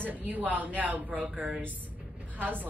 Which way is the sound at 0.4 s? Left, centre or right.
Right.